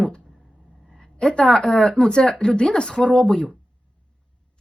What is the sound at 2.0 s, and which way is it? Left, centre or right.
Speech, left.